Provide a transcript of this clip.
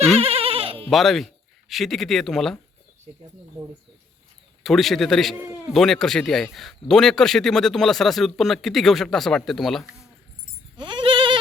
हं? 12वी. शेती किती आहे तुम्हाला? थोडी शेती तरी 2 एकर शेती आहे. 2 एकर शेतीमध्ये तुम्हाला सरासरी उत्पन्न किती घेऊ शकता असं वाटतंय तुम्हाला?